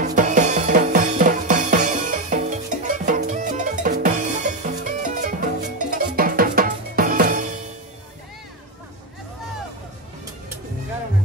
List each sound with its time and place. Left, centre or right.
0.0 s drum kit: right